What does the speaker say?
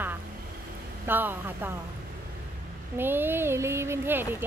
ต่อค่ะต่อ นี่รีวินเทจอีก